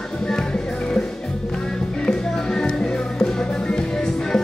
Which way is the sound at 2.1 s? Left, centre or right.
Centre.